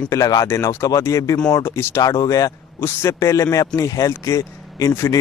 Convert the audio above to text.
पे लगा देना। उसके बाद ये भी मोड स्टार्ट हो गया। उससे पहले मैं अपनी हेल्थ के इन्फिनिटी।